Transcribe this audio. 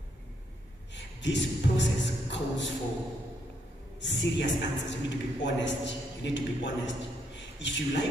This process calls for serious answers. You need to be honest. You need to be honest. If you lie.